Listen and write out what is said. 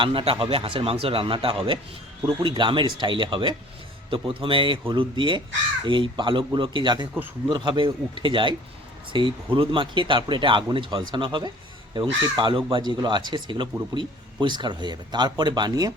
রান্নাটা হবে, হাঁসের মাংসের রান্নাটা হবে পুরোপুরি গ্রামের স্টাইলে হবে। তো প্রথমে হলুদ দিয়ে এই পালকগুলোকে যাতে খুব সুন্দরভাবে উঠে যায় সেই হলুদ মাখিয়ে তারপরে এটা আগুনে ঝলসানো হবে এবং সেই পালক বা যেগুলো আছে সেগুলো পুরোপুরি পরিষ্কার হয়ে যাবে। তারপরে বানিয়ে।